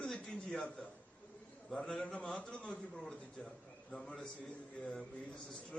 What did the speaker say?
തെറ്റും ചെയ്യാത്ത, ഭരണഘടന മാത്രം നോക്കി പ്രവർത്തിച്ച നമ്മുടെ സിസ്റ്റർ.